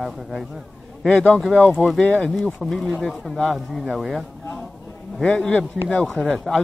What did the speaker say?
Gegeven. Heer, dank u wel voor weer een nieuw familielid vandaag, Gino, Heer. Heer, u hebt Gino gered uit.